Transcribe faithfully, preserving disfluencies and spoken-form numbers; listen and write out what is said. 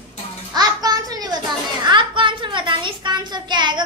आपको आंसर नहीं बताना है, आपको आंसर बताना है, इसका आंसर क्या आएगा।